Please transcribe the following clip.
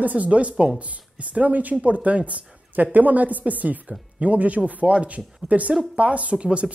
Esses dois pontos extremamente importantes, que é ter uma meta específica e um objetivo forte, o terceiro passo que você